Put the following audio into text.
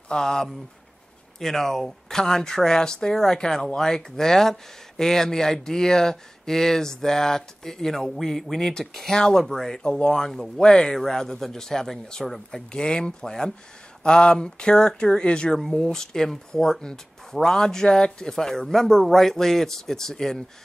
contrast there. I kind of like that. And the idea is that, we need to calibrate along the way rather than just having sort of a game plan. Character is your most important project. If I remember rightly, it's in